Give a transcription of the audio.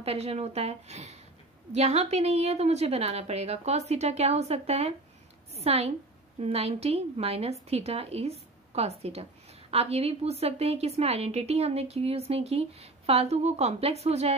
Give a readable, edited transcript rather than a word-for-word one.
Comparison होता है। यहाँ पे नहीं है तो मुझे बनाना पड़ेगा। कॉस थीटा क्या हो सकता है? Sine 90 minus theta is cos theta. आप ये भी पूछ सकते हैं कि इसमें आइडेंटिटी हमने क्यों यूज नहीं की, फालतू वो कॉम्प्लेक्स हो जाए।